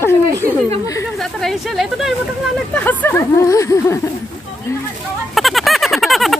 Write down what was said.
Ito na, huwag kang lalagtas.